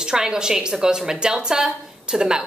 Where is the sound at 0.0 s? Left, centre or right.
Centre.